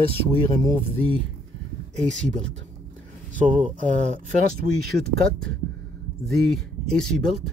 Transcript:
We remove the AC belt. So first we should cut the AC belt.